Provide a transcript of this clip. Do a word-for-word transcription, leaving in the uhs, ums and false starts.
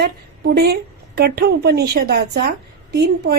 पुढे कठ उपनिषदाचा तीन पॉईंट.